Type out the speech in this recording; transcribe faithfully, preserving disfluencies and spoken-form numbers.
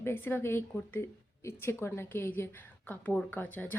বেশিরভাগ এই করতে ইচ্ছে করে না কি এই যে কাপড় কাচা।